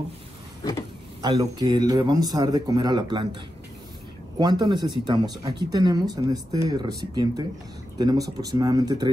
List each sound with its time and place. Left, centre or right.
1.2 s a man's voice: centre
4.4 s a man's voice: centre